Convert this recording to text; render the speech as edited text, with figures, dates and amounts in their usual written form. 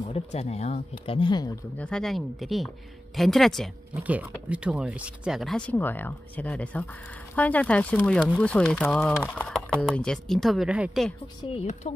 어렵잖아요. 그러니까는 우리 농장 사장님들이 덴트라잼 이렇게 유통을 시작을 하신 거예요. 제가 그래서 서현장 다육식물 연구소에서 그 이제 인터뷰를 할 때 혹시 유통